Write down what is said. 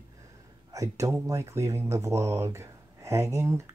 I don't like leaving the vlog hanging.